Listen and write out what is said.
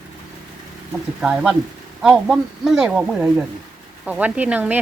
มันสิกลายวัน เอ้า มันเลขออกมื้อใดเดือนนี้ ออกวันที่ 1 เม